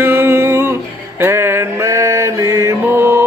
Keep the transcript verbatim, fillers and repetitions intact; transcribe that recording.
And many more.